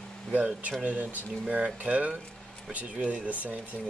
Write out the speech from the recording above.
We got to turn it into numeric code, which is really the same thing.